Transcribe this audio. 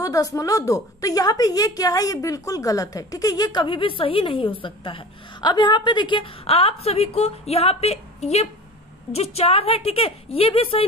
2.2। तो यहाँ पे ये क्या है, ये बिल्कुल गलत है, ठीक है, ये कभी भी सही नहीं हो सकता है। अब यहाँ पे देखिए आप सभी को यहाँ पे ये जो 4 है, ठीक है, ये भी सही।